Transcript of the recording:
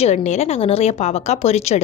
எண்ணெயில் நாங்கள் நிறைய பாவக்காய் பொரிச்சு.